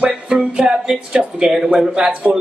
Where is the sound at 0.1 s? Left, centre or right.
Right.